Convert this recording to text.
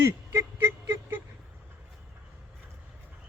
Kick kick kick kick.